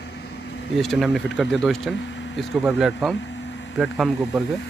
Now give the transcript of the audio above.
ये स्टैंड हमने फिट कर दिया, दो स्टैंड, इसके ऊपर प्लेटफॉर्म, प्लेटफॉर्म के ऊपर के।